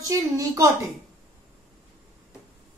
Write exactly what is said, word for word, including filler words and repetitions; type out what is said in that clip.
নিকটে।